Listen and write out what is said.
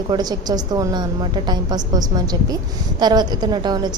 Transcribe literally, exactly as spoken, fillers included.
కూడా చెక్ చేస్తూ ఉన్నాను అనమాట, టైంపాస్ కోసం అని చెప్పి. తర్వాత అయితే నా టర్న్.